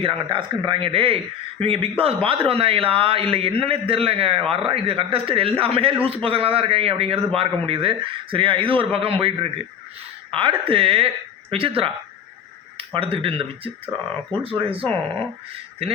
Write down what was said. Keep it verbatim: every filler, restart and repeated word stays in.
டாஸ்க்குன்றாங்க. டேய், இவங்க big pass பார்த்துட்டு வந்தாங்களா இல்லை என்னன்னே தெரிலங்க. வர்ற இது கண்டஸ்டன்ட் எல்லாமே லூஸ் பசங்களாக தான் இருக்காங்க அப்படிங்கிறது பார்க்க முடியுது. சரியா? இது ஒரு பக்கம் போயிட்டுருக்கு. அடுத்து விசித்ரா படுத்துக்கிட்டு, இந்த விசித்ரா கூல் சுரேஷும் தினேஷ்.